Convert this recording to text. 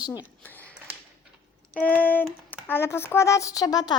Nie. Ale poskładać trzeba tak.